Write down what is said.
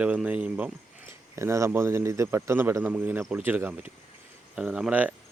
വന്നു കഴിയുമ്പം എന്നാ സംഭവം എന്ന് വെച്ചിട്ടുണ്ടെങ്കിൽ ഇത് പെട്ടെന്ന് പെട്ടെന്ന് നമുക്കിങ്ങനെ പൊളിച്ചെടുക്കാൻ പറ്റും. അത് നമ്മുടെ.